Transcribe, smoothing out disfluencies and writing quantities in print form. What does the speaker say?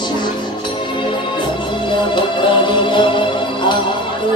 涙ばかりが。